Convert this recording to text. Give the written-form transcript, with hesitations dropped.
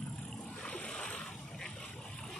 (no speech)